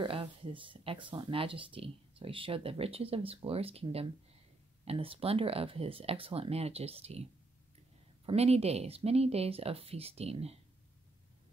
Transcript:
Of his excellent majesty. So he showed the riches of his glorious kingdom and the splendor of his excellent majesty. For many days, many days of feasting.